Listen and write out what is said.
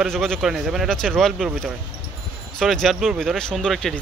যোগাযোগ করে নিয়ে যাবেন। এটা হচ্ছে রয়্যাল ব্লুর ভিতরে, সরি জেড ব্লুর ভিতরে সুন্দর একটি।